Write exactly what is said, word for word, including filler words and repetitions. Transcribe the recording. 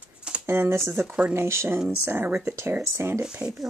And then this is the Core'dinations uh, Rip It, Tear It, Sand It paper.